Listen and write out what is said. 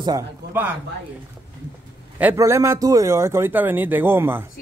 El problema tuyo es que ahorita venís de goma.